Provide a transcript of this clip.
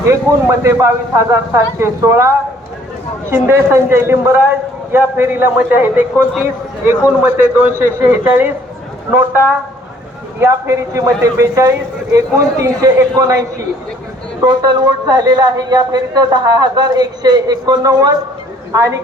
एकूण मते 22,716. शिंदे संजय लिंबराज या फेरीला मते आहेत 29, एकूण मते 246. नोटा या फेरीची मते 42, एकूण 379. टोटल वोट झालेला आहे या फेरीचं 10,189 आणि.